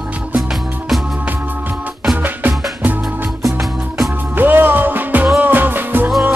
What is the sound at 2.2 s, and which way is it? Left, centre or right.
Music, right.